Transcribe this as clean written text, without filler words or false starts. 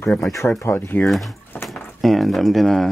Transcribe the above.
Grab my tripod here, and I'm gonna